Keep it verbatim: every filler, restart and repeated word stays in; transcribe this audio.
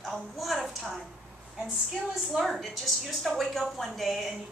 A lot of time. And skill is learned. It just, you just don't wake up one day and you,